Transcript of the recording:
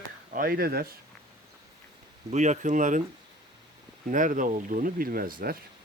Aileler bu yakınların nerede olduğunu bilmezler.